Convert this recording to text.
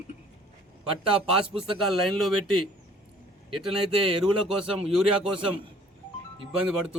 పట్టా pass పుస్తకాలు లైన్లో పెట్టి ఎట్లనైతే ఎరువుల కోసం, యూరియా కోసం ఇబ్బంది పడుతున్నారు.